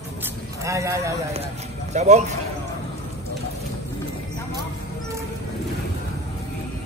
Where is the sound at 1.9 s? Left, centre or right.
Right.